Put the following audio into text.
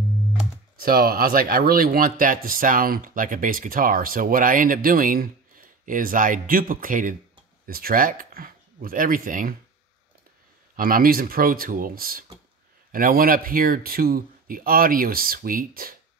So I was like, I really want that to sound like a bass guitar. So what I end up doing is I duplicated this track with everything. I'm using Pro Tools. And I went up here to the audio suite.